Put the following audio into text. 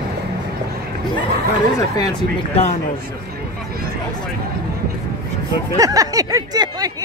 That is a fancy McDonald's. You're doing.